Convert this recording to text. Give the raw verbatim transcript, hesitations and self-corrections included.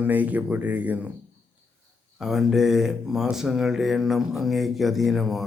നിർണയിക്കപ്പെട്ടിരിക്കുന്നു. അവന്റെ മാസങ്ങളുടെ എണ്ണം അങ്ങേക്ക് അധീനമാണ്.